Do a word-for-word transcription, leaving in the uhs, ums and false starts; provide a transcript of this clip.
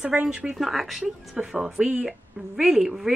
It's a range we've not actually used before. We really, really